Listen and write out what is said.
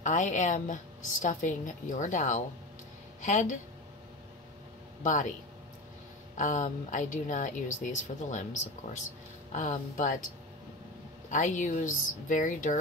I am stuffing your doll head, body. I do not use these for the limbs, of course, but I use very